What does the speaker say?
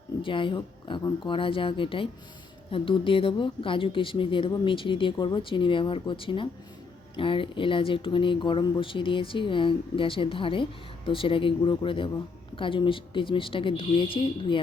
যাই হোক, এখন করা যাক এটাই। দুধ দিয়ে দেবো, কাজু কিশমিশ দিয়ে দেবো, মিছরি দিয়ে করবো, চিনি ব্যবহার করছি না। আর এলাচ একটুখানি গরম বসিয়ে দিয়েছি গ্যাসের ধারে, তো সেটাকে গুঁড়ো করে দেবো। কাজু কিশমিশটাকে ধুয়েছি, ধুয়ে।